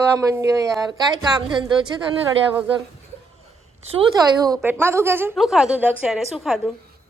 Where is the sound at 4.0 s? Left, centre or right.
Centre.